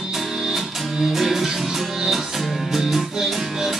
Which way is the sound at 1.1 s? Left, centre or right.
Centre.